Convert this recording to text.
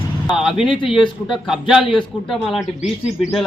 అవినీతి చేసుకుంటా, కబ్జాలు చేసుకుంటా అలాంటి బీసీ బిడ్డల.